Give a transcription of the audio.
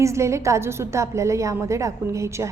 भिजलेले काजूसुद्धा आपल्याला यामध्ये टाकून घ्यायचे आहे.